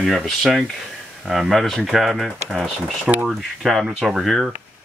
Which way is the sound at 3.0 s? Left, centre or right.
Right.